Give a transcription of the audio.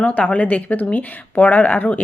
তাহলে দেখবে তুমি পড়ার আরও।